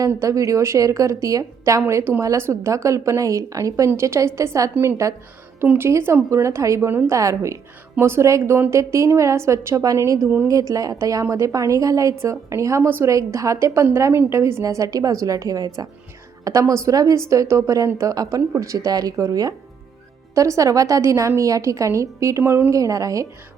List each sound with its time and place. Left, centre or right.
0.2 s a woman's voice: right
10.2 s speech: right
10.5 s a woman's voice: right
22.7 s a woman's voice: right